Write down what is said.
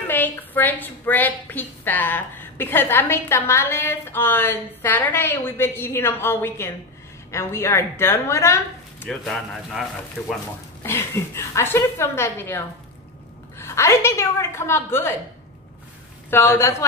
Make French bread pizza because I made tamales on Saturday and we've been eating them all weekend and we are done with them. You're done. I still one more. I should have filmed that video. I didn't think they were going to come out good. So that's why.